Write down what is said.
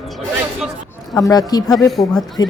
আমরা কিভাবে প্রভাত ফেরি।